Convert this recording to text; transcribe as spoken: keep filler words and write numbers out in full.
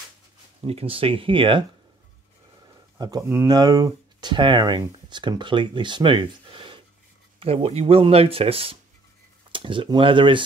And you can see here, I've got no tearing. It's completely smooth. Now, what you will notice is that where there is